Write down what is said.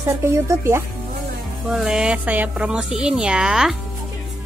Share ke YouTube ya? Boleh. Boleh, saya promosiin ya.